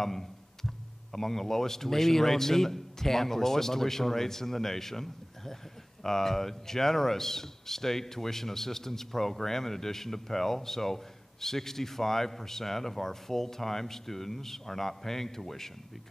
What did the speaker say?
Among the lowest tuition rates in the nation. Generous state tuition assistance program in addition to Pell. So 65% of our full-time students are not paying tuition because